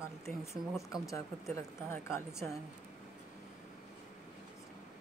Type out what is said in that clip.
डालती हूँ। इसमें बहुत कम चाय पत्ती लगता है काली चाय में।